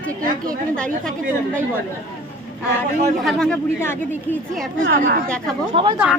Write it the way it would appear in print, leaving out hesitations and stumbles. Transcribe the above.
কেউ কি এখানে দাঁড়িয়ে থাকে তোমরাই বলো। আর এই হাড়ভাঙ্গা বুড়িটা আগে দেখিয়েছি, এখন তোমাকে দেখাবো। সবাই তো।